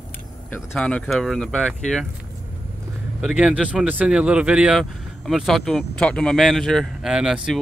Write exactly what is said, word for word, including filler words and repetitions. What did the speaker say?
Got the tonneau cover in the back here. But again, just wanted to send you a little video. I'm gonna talk to talk to my manager and uh, see what.